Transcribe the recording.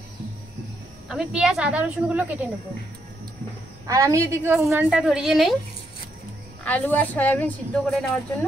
আমি পেঁয়াজ আদা রসুনগুলো কেটে নেব। আর আমি এদিকে উনানটা ধরিয়ে নেই আলু আর সয়াবিন সিদ্ধ করে নেওয়ার জন্য।